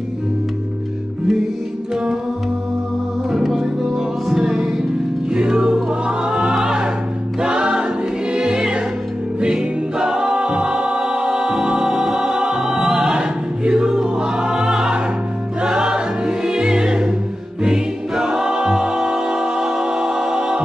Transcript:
Living God. Everybody knows, say, You are the living God. You are the living God.